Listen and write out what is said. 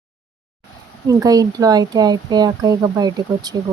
ఇంకా ఇంట్లో అయితే అయిపోయాక ఇక బయటకు వచ్చి.